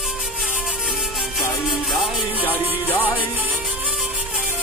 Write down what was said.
Dai, dai, dai, dai.